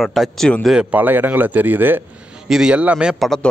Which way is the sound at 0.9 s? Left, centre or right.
Right.